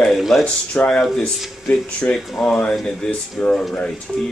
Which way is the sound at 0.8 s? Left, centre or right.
Left.